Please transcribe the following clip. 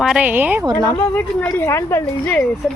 வரேன் ஒரு நாள். நம்ம வீட்டு முன்னாடி ஹேண்ட்பால் இது.